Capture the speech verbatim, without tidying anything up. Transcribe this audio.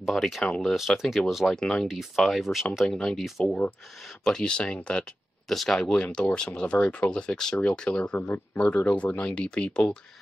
Body count list. I think it was like ninety-five or something, ninety-four. But he's saying that this guy, William Thorson, was a very prolific serial killer who mur- murdered over ninety people.